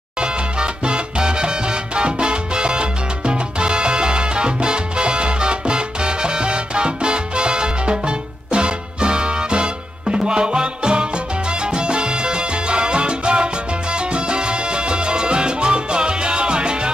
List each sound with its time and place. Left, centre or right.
0.2 s salsa music: right